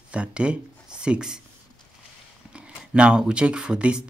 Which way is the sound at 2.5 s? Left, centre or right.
Centre.